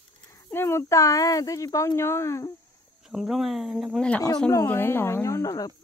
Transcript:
Nên một ta tôi chỉ bao nhiêu. Xong rồi nó cũng là ở số một cái này lò.